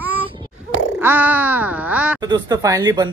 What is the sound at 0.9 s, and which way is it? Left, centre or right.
Speech, centre.